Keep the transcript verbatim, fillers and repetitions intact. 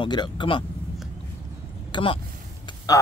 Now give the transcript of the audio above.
Get up. Come on. Come on.